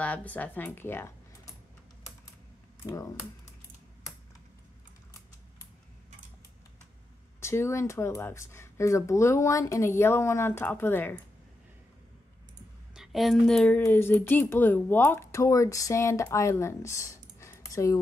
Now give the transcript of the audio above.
Labs, I think, yeah. Well, two in Toy Labs. There's a blue one and a yellow one on top of there. And there is a deep blue. Walk towards Sand Islands. So you